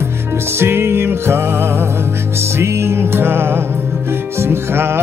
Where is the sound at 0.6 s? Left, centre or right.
Right.